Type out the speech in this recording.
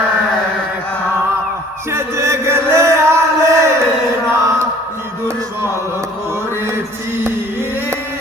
দেখা। সে যে গেলে আলে না, কি দুর্বল করেছি।